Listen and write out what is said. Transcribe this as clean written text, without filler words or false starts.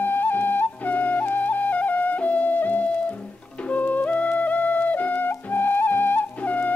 (no speech)